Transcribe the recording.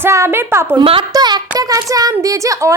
আমের পাঁপড়। মাত্র একটা কাঁচা আম দিয়ে যে।